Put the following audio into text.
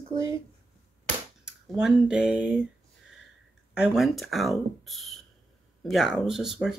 One day I went out. Yeah, I was just working.